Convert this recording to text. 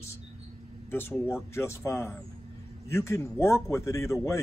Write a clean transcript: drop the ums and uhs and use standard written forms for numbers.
This will work just fine. You can work with it either way.